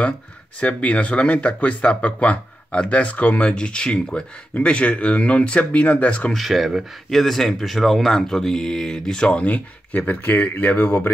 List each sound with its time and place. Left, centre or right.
0.6 s speech: left
6.3 s speech: centre
9.4 s speech: left